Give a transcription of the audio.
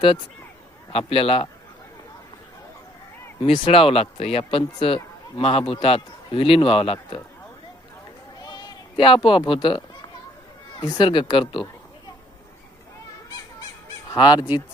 आपल्याला मिसळावं लागतं, या पंच महाभूतात विलीन व्हावं लागतं. ते आपोआप होतं, निसर्ग करतो. हार जीत.